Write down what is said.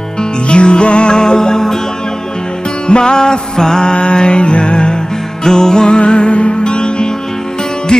You are my fire, the one.